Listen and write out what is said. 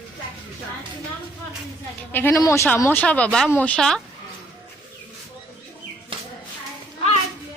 এখানে মশা, মশা বাবা, মশা।